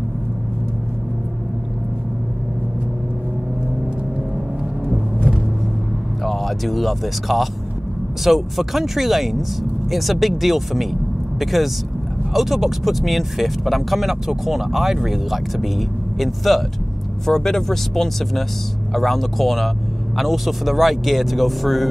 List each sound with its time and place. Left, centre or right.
6.2 s speech: centre